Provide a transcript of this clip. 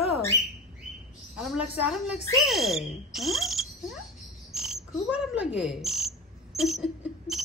আরাম লাগছে, আরাম লাগছে, হ্যাঁ, খুব আরাম লাগে।